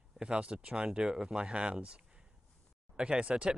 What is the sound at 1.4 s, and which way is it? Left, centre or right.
Speech, right.